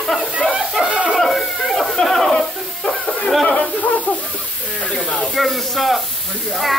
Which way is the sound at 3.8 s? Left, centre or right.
Left.